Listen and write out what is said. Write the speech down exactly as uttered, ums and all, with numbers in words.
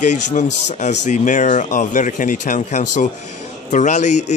Engagements as the Mayor of Letterkenny Town Council. The rally.